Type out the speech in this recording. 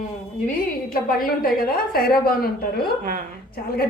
ఇవి ఇట్లా పగిలి ఉంటాయి కదా, సైరాబాన్ అంటారు. చాలా.